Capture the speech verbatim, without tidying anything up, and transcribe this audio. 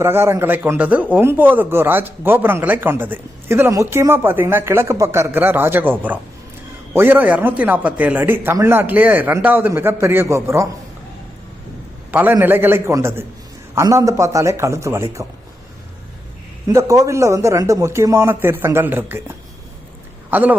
பிரகாரங்களை கொண்டது, ஒம்பது ராஜ் கோபுரங்களை கொண்டது. இதில் முக்கியமாக பார்த்தீங்கன்னா கிழக்கு பக்கம் இருக்கிற ராஜகோபுரம் உயரம் இரநூத்தி நாற்பத்தேழு அடி. தமிழ்நாட்டிலேயே ரெண்டாவது மிகப்பெரிய கோபுரம். பல நிலைகளை கொண்டது. அண்ணாந்து பார்த்தாலே கழுத்து வலிக்கும். இந்த கோவிலில் வந்து ரெண்டு முக்கியமான தீர்த்தங்கள் இருக்குது. அதில்.